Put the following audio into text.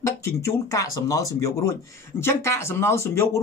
ដឹកជញ្ជូនកាកសំណល់សំយោគរួច។ អញ្ចឹងកាកសំណល់សំយោគ